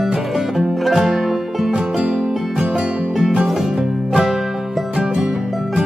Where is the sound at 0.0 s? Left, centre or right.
Centre; by 3.4 s right.